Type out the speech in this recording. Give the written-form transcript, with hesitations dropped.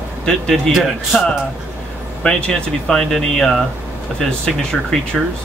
Did he? Didn't. By any chance, did he find any of his signature creatures?